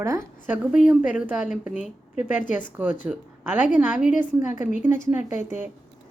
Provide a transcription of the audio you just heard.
సగ్గుబియ్యం పెరుగు తాలింపుని ప్రిపేర్ చేసుకోవచ్చు. అలాగే నా వీడియోస్ కనుక మీకు నచ్చినట్టయితే.